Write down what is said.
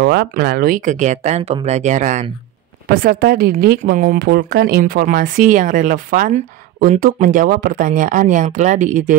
Melalui kegiatan pembelajaran. Peserta didik mengumpulkan informasi yang relevan untuk menjawab pertanyaan yang telah